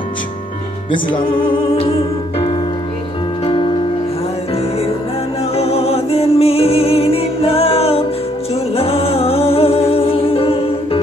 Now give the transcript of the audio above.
This is our. I did not know the meaning of true love.